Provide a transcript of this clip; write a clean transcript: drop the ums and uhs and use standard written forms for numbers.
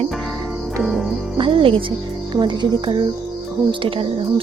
তো ভালো লেগেছে। তোমাদের যদি কারোর হোমস্টেটা।